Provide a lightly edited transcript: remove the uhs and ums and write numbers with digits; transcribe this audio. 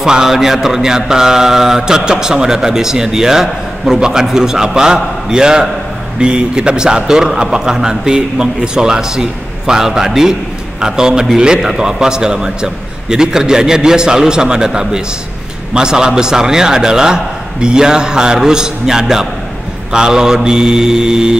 Filenya ternyata cocok sama database-nya dia, merupakan virus apa, kita bisa atur apakah nanti mengisolasi file tadi atau ngedelete atau apa segala macam. Jadi kerjanya dia selalu sama database. Masalah besarnya adalah dia harus nyadap. Kalau di